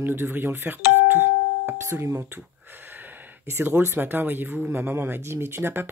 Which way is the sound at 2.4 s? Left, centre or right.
Right.